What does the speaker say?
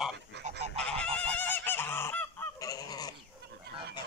(no speech)